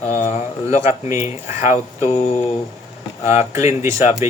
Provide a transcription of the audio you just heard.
Look at me how to clean this.